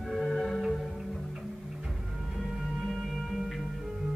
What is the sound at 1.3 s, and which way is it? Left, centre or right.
Music, centre.